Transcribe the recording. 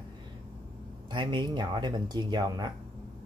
Thái miếng nhỏ để mình chiên giòn nó.